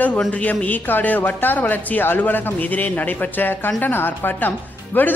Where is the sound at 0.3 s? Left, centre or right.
Left.